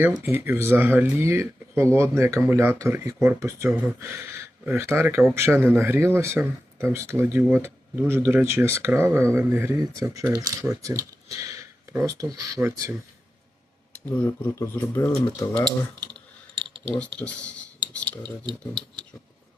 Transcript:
І взагалі холодний акумулятор, і корпус цього ліхтарика взагалі не нагрілося. Там світлодіод дуже, до речі, яскравий, але не гріється, взагалі я в шоці. Просто в шоці. Дуже круто зробили, металеве, гостре спереді там, щоб.